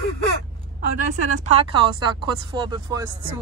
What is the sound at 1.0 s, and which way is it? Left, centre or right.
Speech, right.